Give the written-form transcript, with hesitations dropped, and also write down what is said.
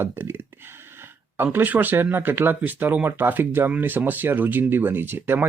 હાથ ધરી હતી. અંકલેશ્વર શહેરના કેટલાક વિસ્તારોમાં ટ્રાફિક જામની સમસ્યા રોજિંદી બની છે. તેમાં